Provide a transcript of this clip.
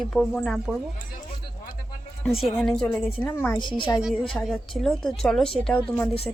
পরবো না পরবো, সেখানে চলে গেছিলাম। মাসি সাজাচ্ছিলো, তো চলো সেটাও তোমাদের সাথে।